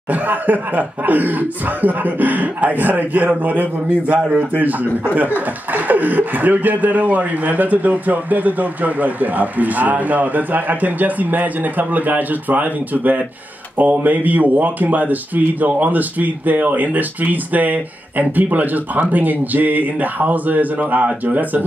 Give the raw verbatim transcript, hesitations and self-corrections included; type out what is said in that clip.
So I gotta get on whatever means high rotation. You'll get there, don't worry, man. That's a dope joint. That's a dope joint right there. I appreciate it. I know. That's I, I can just imagine a couple of guys just driving to that, or maybe you're walking by the street or on the street there or in the streets there, and people are just pumping in J in the houses and all. Ah, Joe, that's a